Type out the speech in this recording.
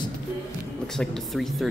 Looks like the 3:30.